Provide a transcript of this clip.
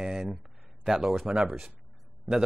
And that lowers my numbers. Another